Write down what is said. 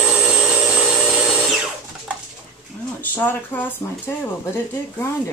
Well, it shot across my table, but it did grind it.